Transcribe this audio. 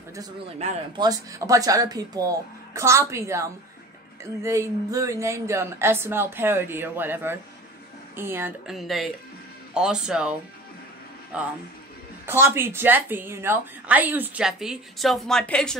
It doesn't really matter. And plus, a bunch of other people copy them. And they literally named them SML parody or whatever. And they also copy Jeffy, you know. I use Jeffy, so if my picture